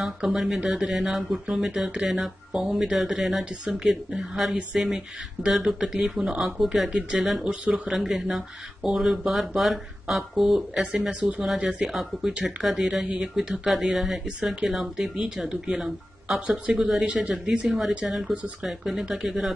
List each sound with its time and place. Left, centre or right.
0.0 s speech: centre
6.9 s speech: centre
7.9 s speech: centre; by 11.4 s right
11.8 s speech: centre
16.7 s speech: centre
17.0 s speech: right
17.6 s speech: centre